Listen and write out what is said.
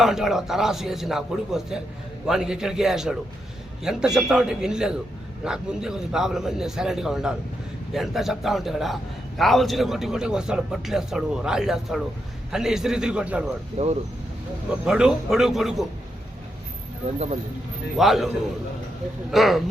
అంటే వాడు తరాసు వేసి నా కొడుకు వస్తే వానికి ఎక్కడికి వేసినాడు. ఎంత చెప్తా ఉంటే వినలేదు. నాకు ముందే కొంచెం ప్రాబ్లం అని నేను సైలెంట్గా ఉండాలి. ఎంత చెప్తా ఉంటే కూడా కావాల్సిన కొట్టి కొట్టి వస్తాడు, పట్లు వేస్తాడు, రాళ్ళు వేస్తాడు, అన్నీ ఇసిరి ఇసిరి కొట్టినాడు వాడు. ఎవరు? బడు కొడుకు. ఎంతమంది? వాళ్ళు.